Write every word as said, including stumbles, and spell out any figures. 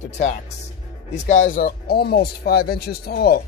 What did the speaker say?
Tacks. These guys are almost five inches tall.